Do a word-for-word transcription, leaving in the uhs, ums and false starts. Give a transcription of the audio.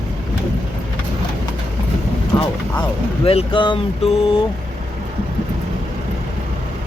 आओ आओ, welcome to.